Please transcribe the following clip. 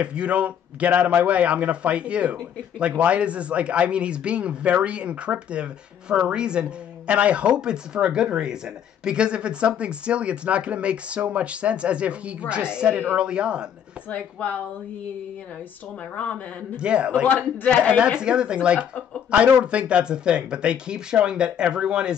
If you don't get out of my way, I'm going to fight you. Like, why is this, like, I mean, he's being very encryptive for a reason. And I hope it's for a good reason. Because if it's something silly, it's not going to make so much sense as if he just said it early on. It's like, well, he stole my ramen. Yeah, like, one day. And that's the other thing. Like, I don't think that's a thing, but they keep showing that everyone is